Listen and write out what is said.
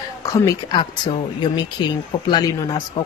Comic actor Yomi King, popularly known as